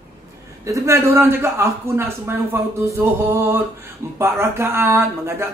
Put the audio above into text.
Tetapi ada orang cakap, aku nak sembahyang fardu zuhur 4 rakaat menghadap.